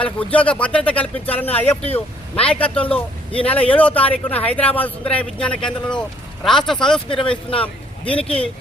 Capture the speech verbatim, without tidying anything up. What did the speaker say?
వాళ్ళకు ఉద్యోగ భద్రత కల్పించాలని ఐఎఫ్టియు నాయకత్వంలో ఈ నెల ఏడవ తారీఖున హైదరాబాద్ సుందరయ్య విజ్ఞాన కేంద్రంలో రాష్ట్ర సదస్సు నిర్వహిస్తున్నాం. దీనికి.